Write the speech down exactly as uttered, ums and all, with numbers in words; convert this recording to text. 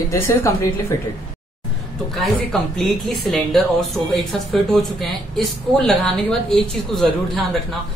This is completely fitted. तो guys ये completely cylinder और स्टोव एक साथ फिट हो चुके हैं। इसको लगाने के बाद एक चीज को जरूर ध्यान रखना।